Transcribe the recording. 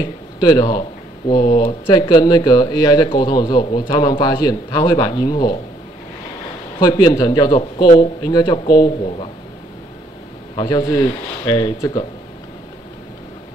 对了哈，我在跟那个 AI 在沟通的时候，我常常发现它会把引火会变成叫做篝，应该叫篝火吧，好像是这个。